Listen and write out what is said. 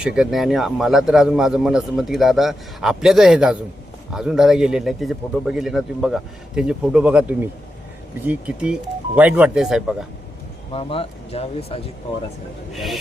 शकत नाही. आणि मला तर अजून माझं मन असं म्हणतं की दादा आपल्याच आहेत, अजून अजून दादा गेले नाही. त्याचे फोटो बघितले ना तुम्ही, बघा त्यांचे फोटो बघा तुम्ही, म्हणजे किती वाईट वाटतंय साहेब बघा. मामा, ज्यावेळेस अजित पवार असायचे, ज्यावेळेस.